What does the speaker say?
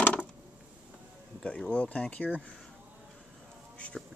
You've got your oil tank here. Stripper.